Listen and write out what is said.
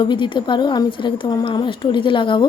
ছবি দিতে পারো, আমি সেটাকে তোমার আমার স্টোরিতে লাগাবো।